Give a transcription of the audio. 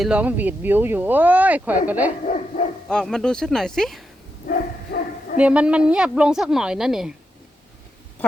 ร้องหวีดวิวอยู่ โอ้ยข่อยก็เลย ออกมาดูสักหน่อยสิ เนี่ยมันเงียบลงสักหน่อยนะเนี่ย